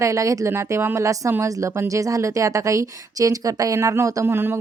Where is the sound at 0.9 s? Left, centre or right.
Right.